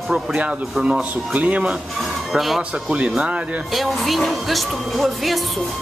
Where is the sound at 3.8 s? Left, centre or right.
Centre.